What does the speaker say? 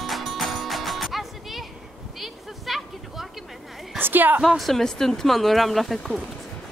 Alltså det är inte så säkert att åka med den här. Ska jag vara som en stuntman och ramla fett coolt?